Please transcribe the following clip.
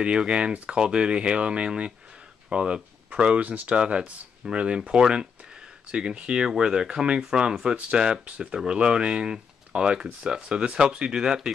Video games, Call of Duty, Halo mainly, for all the pros and stuff, that's really important. So you can hear where they're coming from, footsteps, if they're reloading, all that good stuff. So this helps you do that.